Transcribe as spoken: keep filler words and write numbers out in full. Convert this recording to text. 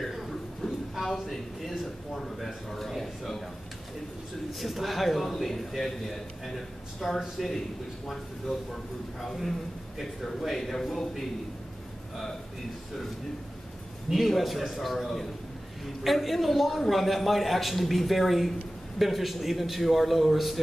Group housing is a form of S R O, so Yeah, yeah. it, it's, it's It's just a not higher level. totally dead yet. And if Star City, which wants to build more group housing, Mm-hmm. gets their way, there will be uh, these sort of new, neo New S R Os, S R O. yeah. And in the long run, that might actually be very beneficial even to our lowest.